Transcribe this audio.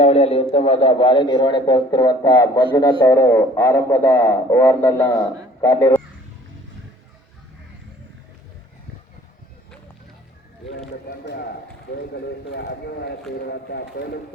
ಪಂದ್ಯಾವಳಿಯಲ್ಲಿ ಉತ್ತಮವಾದ ಬಾಲಿಂಗ್ ನಿರ್ವಹಣೆ ತೋರಿಸುತ್ತಿರುವಂತಹ ಮಂಜುನಾಥ್ ಅವರು ಆರಂಭದ ಓವರ್ನಲ್ಲ ಕಾರ್ಯನಿರ್ವಹಣೆ. ಈ ಒಂದು ಪಂದ್ಯ ಜಯಗಳಿಸುವ ಅನಿವಾರ್ಯತೆ ಇರುವಂತಹ ಪೊಲೀಸ್.